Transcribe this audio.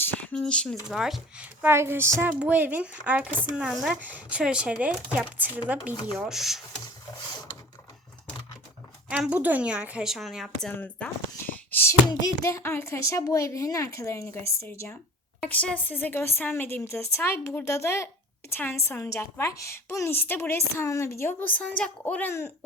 Minişimiz var. Ve arkadaşlar bu evin arkasından da şöyle şöyle yaptırılabiliyor. Yani bu dönüyor arkadaşlar onu yaptığımızda. Şimdi de arkadaşlar bu evlerin arkalarını göstereceğim. Arkadaşlar size göstermediğim detay, burada da bir tane salıncak var. Bunun işte buraya sallanabiliyor. Bu salıncak oranın.